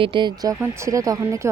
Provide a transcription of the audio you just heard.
পেটে যখন ছিল তখন নাকি।